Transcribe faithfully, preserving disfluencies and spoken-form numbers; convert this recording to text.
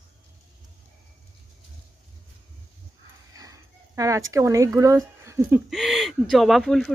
আর আজকে অনেকগুলো জবা ফুল।